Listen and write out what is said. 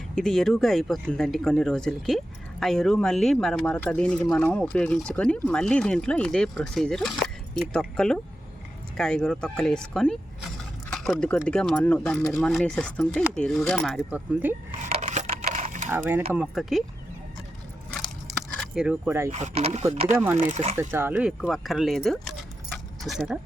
ఇది ఎరువుగా అయిపోతుందండి కొన్ని రోజులకి. ఆ ఎరువు మళ్ళీ మరొక దీనికి మనం ఉపయోగించుకొని మళ్ళీ దీంట్లో ఇదే ప్రొసీజరు, ఈ తొక్కలు, కాయగూర తొక్కలు వేసుకొని కొద్ది కొద్దిగా మన్ను దాని మీద మన్ను వేసేస్తుంటే ఇది ఎరువుగా మారిపోతుంది. ఆ వెనక మొక్కకి ఎరువు కూడా అయిపోతుందండి. కొద్దిగా మన్ను వేసేస్తే చాలు, ఎక్కువ అక్కర్లేదు. చూసారా?